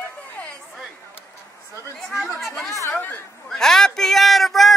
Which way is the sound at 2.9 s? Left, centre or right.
Left.